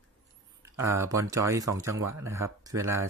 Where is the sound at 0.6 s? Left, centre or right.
Centre.